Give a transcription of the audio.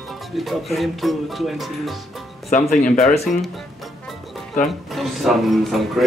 It's up for him to answer this. Something embarrassing done? Some.